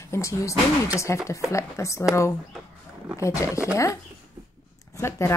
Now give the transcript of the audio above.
And to use them, you just have to flick this little gadget here, flick that